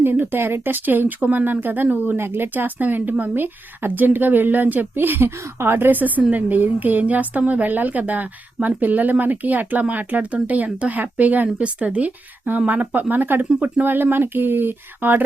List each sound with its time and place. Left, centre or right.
0.0 s speech: right
11.4 s speech: right